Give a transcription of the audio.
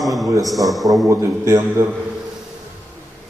Інвестор проводив тендер.